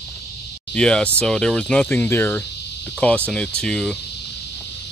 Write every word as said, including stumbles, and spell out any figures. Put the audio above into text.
Yeah, so there was nothing there causing it to.